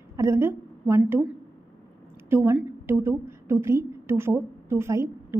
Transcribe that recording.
அது வந்து 1 2 2 1 2 2 2 3 2 4 2 5 2.